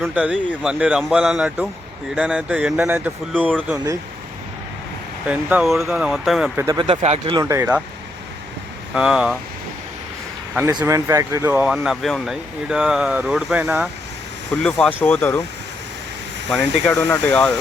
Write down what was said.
ఉంటుంది. ఇవన్నీ రంబాలన్నట్టు. ఈడనైతే ఎండనైతే ఫుల్ కొడుతుంది. ఎంత కొడుతుంది మొత్తం. పెద్ద పెద్ద ఫ్యాక్టరీలు ఉంటాయి ఈడ. అన్ని సిమెంట్ ఫ్యాక్టరీలు అవన్నీ అవే ఉన్నాయి. ఈడ రోడ్డు పైన ఫుల్ ఫాస్ట్ పోతారు, మన ఇంటికాడ ఉన్నట్టు కాదు.